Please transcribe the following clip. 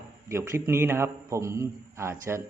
เดี๋ยวคลิปนี้นะครับ ผมอาจจะ